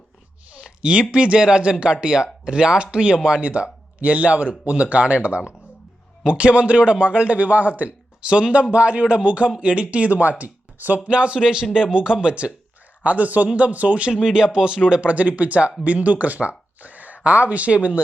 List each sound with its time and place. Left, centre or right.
0.6 s a sound: right
1.1 s a man's voice: right
11.0 s a man's voice: right
14.1 s a man's voice: centre